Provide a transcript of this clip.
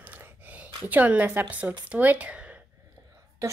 И что у нас отсутствует? То,